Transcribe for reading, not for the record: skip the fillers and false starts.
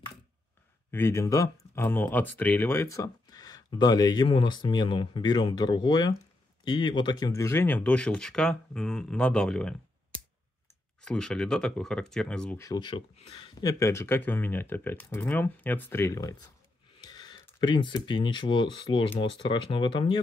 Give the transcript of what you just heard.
Видим, да? Оно отстреливается. Далее ему на смену берем другое. И вот таким движением до щелчка надавливаем. Слышали, да, такой характерный звук, щелчок? И опять же, как его менять? Опять жмем и отстреливается. В принципе, ничего сложного, страшного в этом нет.